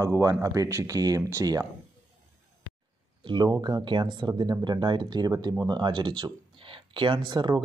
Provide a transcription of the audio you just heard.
ആകുവാൻ അപേക്ഷിക്കുകയും ചെയ്യാം. ലോക ക്യാൻസർ ദിനം 2023 ആചരിച്ചു. ക്യാൻസർ രോഗ.